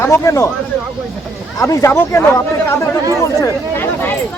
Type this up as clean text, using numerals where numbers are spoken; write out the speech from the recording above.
যাবো কেন? আমি যাবো কেন? আপনি কাদেরকে কি বলছেন?